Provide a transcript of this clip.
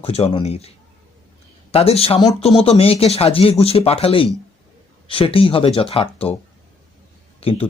জননীর। তাদের সামর্থ্য মতো মেয়েকে সাজিয়ে গুছিয়ে পাঠালেই সেটিই হবে যথার্থ। কিন্তু।